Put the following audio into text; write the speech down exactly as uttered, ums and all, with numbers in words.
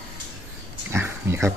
อ่ะนี่ครับ